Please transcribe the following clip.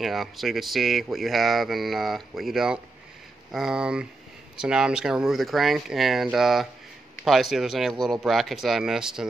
So you could see what you have and what you don't. So now I'm just going to remove the crank and probably see if there's any little brackets that I missed, and